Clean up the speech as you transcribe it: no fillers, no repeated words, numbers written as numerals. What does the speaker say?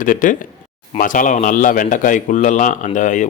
எடுத்துகிட்டு மசாலாவை நல்லா வெண்டைக்காய்க்குள்ளெல்லாம் அந்த.